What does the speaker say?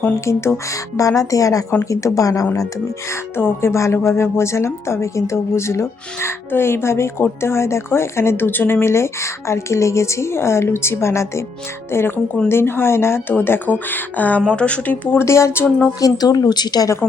কিন্তু বানাতে আর এখন কিন্তু বানাও না তুমি। তো ওকে ভালোভাবে বোঝালাম, তবে কিন্তু বুঝলো। তো এইভাবেই করতে হয়। দেখো এখানে দুজনে মিলে আর কি লেগেছি লুচি বানাতে। তো এরকম কোনদিন হয় না। তো দেখো মটরশুঁটি পুর দেওয়ার জন্য কিন্তু লুচিটা এরকম।